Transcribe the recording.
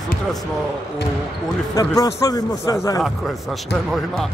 Sutra smo u uniformi. Da proslavimo sve zajedno. Tako je, sa šlemovima.